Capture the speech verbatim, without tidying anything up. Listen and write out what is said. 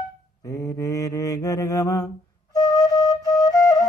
रे रे रे ग रे ग म.